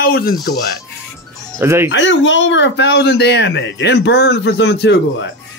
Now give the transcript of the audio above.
Thousands glitch. I did well over 1,000 damage and burned for some 2 glitch.